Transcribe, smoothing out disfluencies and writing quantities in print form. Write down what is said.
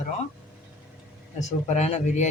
வரும். சூப்பரான பிரியாணி.